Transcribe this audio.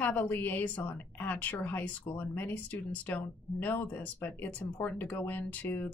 Have a liaison at your high school, and many students don't know this, but it's important to go into